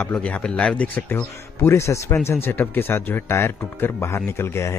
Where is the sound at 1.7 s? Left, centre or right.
Left.